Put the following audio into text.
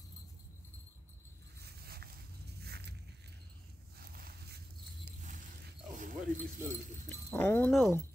I don't know what he be smelling. I don't know.